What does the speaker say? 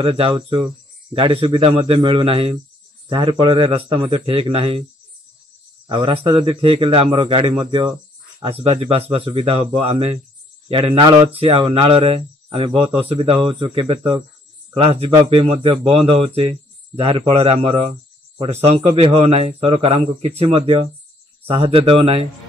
ଯାଉଛୁ, ଗାଡ଼ି ସୁବିଧା ମଧ୍ୟ ମିଳୁନାହିଁ, ଯାହାର ଫଳରେ ରାସ୍ତା ମଧ୍ୟ ଠିକ୍ ନାହିଁ। ଆଉ ରାସ୍ତା ଯଦି ଠିକ୍ ହେଲେ ଆମର ଗାଡ଼ି ମଧ୍ୟ ଆସିବା ଯିବା ଆସିବା ସୁବିଧା ହେବ। ଆମେ ଇଆଡ଼େ ନାଳ ଅଛି, ଆଉ ନାଳରେ ଆମେ ବହୁତ ଅସୁବିଧା ହେଉଛୁ। କେବେ ତ କ୍ଲାସ୍ ଯିବା ପାଇଁ ମଧ୍ୟ ବନ୍ଦ ହେଉଛି, ଯାହାର ଫଳରେ ଆମର ଗୋଟେ ଶଙ୍ଖ ବି ହେଉନାହିଁ। ସରକାର ଆମକୁ କିଛି ମଧ୍ୟ ସାହାଯ୍ୟ ଦେଉନାହିଁ।